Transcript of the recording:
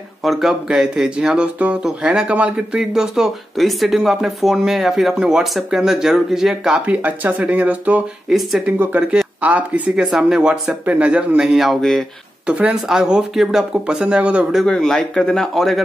और कब गए थे। जी हाँ दोस्तों, तो है ना कमाल की ट्रिक दोस्तों। तो इस सेटिंग को अपने फोन में या फिर अपने व्हाट्सएप के अंदर जरूर कीजिए, काफी अच्छा सेटिंग है दोस्तों। इस सेटिंग को करके आप किसी के सामने व्हाट्सएप पे नजर नहीं आओगे। तो friends, I hope कि वीडियो आपको पसंद आएगा, तो वीडियो को एक लाइक कर देना और अगर